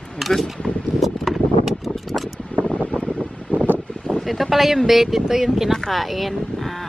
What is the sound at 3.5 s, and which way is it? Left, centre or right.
Wind, right.